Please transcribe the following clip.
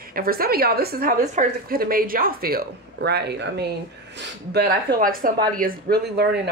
And for some of y'all, this is how this person could have made y'all feel, right? I mean, but I feel like somebody is really learning.